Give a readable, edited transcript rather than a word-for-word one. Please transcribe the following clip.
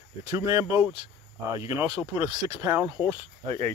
The two-man boats, you can also put a 6-pound horse, a